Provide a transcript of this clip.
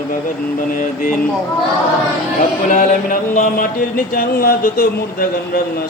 বাগান বানিয়ে দিন। রব্বুল আলামিন আল্লাহ, মাটির নিচে আল্লাহ যত মুর্দাগান আল্লাহ।